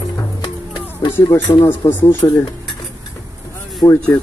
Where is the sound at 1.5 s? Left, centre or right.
Left.